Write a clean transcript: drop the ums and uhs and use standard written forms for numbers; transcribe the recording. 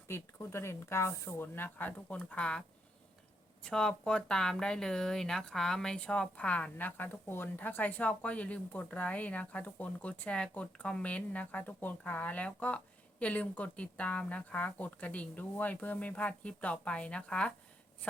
ติดคู่ตัวเด่น 90 นะคะ ทุกคนคะ ชอบก็ตามได้เลยนะคะ ไม่ชอบผ่านนะคะ ทุกคนถ้าใครชอบก็อย่าลืมกดไลค์นะคะ ทุกคนกดแชร์กดคอมเมนต์นะคะ ทุกคนคะแล้วก็อย่าลืมกดติดตามนะคะ กดกระดิ่งด้วยเพื่อไม่พลาดคลิปต่อไปนะคะ